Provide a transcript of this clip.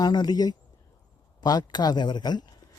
காணொலியை பார்க்காதவர்கள்.